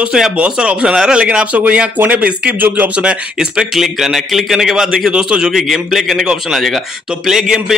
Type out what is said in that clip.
दोस्तों यहाँ बहुत सारा ऑप्शन आ रहा है, लेकिन आप सबको यहाँ कोने पे स्किप जो कि ऑप्शन है इस पे क्लिक करना है। क्लिक करने के बाद देखिए दोस्तों जो कि गेम प्ले करने का ऑप्शन आ जाएगा, तो प्ले गेम पे।